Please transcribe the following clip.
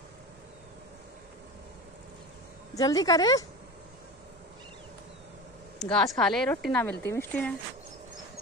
जल्दी करे, घास खा ले, रोटी ना मिलती मिष्टी ने।